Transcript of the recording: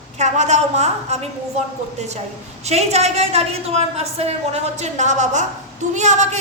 ক্ষমা দাও মা, আমি মুভ অন করতে চাই। সেই জায়গায় দাঁড়িয়ে তোমার পার্সনের মনে হচ্ছে না বাবা, তুমি আমাকে।